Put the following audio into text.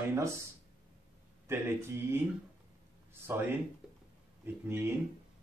Minus 30 sine 2.